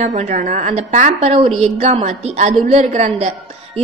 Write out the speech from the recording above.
என்ன பண்ணுறான்னா அந்த பேப்பரை ஒரு எக்காக மாற்றி அது உள்ளே இருக்கிற அந்த